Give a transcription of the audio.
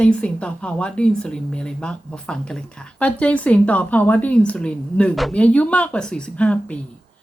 เสี่ยงต่อภาวะดื้ออินซูลินมีอะไรบ้างมาฟังกันเลยค่ะ ปัจจัยเสี่ยงต่อภาวะดื้ออินซูลิน 1. มีอายุมากกว่า 45 ปี